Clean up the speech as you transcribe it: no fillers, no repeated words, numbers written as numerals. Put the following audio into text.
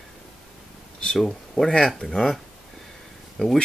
So what happened, huh? I wish